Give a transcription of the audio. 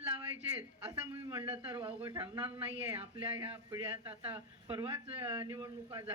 लावायचे असं मी म्हणलं तर वावगं ठरणार नाहीये. आपल्या ह्या पिढ्यात आता परवाच निवडणुका.